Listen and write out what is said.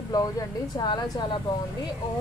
Blouse అండి, చాలా చాలా బాగుంది.